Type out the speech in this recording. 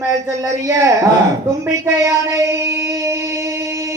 மேல் செல்லறிய தும்பிக்கை யானை.